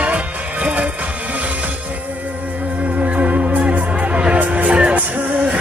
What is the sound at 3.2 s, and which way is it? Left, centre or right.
Music, right.